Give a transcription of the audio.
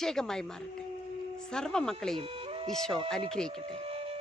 അഭിഷേകമായി മാറട്ടെ. സർവ മക്കളെയും ഈശോ അനുഗ്രഹിക്കട്ടെ.